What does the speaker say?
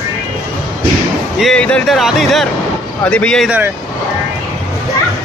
ये इधर इधर आधे इधर आधे भैया इधर है।